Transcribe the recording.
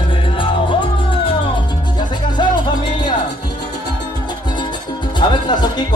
Venao. ¡Oh! Ya se cansaron, familia. A ver, Tlazokiko.